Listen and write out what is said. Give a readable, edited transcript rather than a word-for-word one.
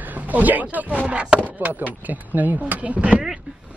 Well, watch out for all that stuff. Fuck them. Okay, now you. Okay.